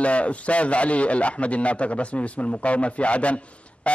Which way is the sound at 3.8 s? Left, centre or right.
Left.